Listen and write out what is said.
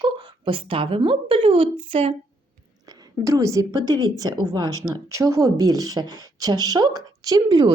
поставимо блюдце. Друзі, подивіться уважно, чого більше – чашок чи блюд?